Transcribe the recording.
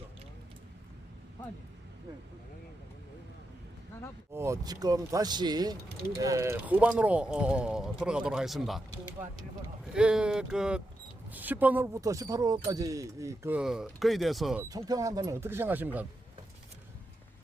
지금 다시 후반으로 들어가도록 하겠습니다. 예, 그 10번 홀부터 18홀까지 그에 대해서 총평한다면 어떻게 생각하십니까?